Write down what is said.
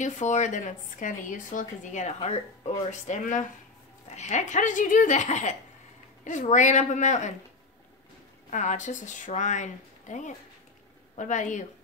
Do 4, then it's kind of useful because you get a heart or stamina. The heck? How did you do that? I just ran up a mountain. Oh, it's just a shrine. Dang it. What about you?